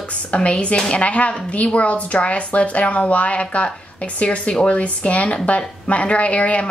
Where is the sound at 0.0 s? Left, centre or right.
Left.